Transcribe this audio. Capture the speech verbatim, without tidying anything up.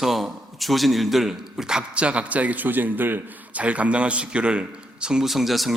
주어진 일들, 우리 각자 각자에게 주어진 일들 잘 감당할 수 있기를 성부, 성자, 성령.